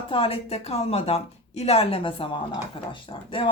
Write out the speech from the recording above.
Atalette kalmadan ilerleme zamanı arkadaşlar. Devam.